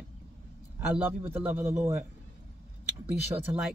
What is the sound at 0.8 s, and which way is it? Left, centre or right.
A man's voice, centre.